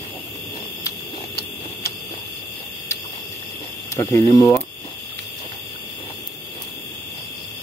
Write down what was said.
Pathien ni mua.